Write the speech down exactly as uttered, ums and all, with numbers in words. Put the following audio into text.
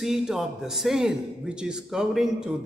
Sheet of the cell which is covering to.